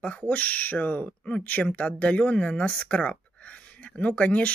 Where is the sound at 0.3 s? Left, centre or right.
Left.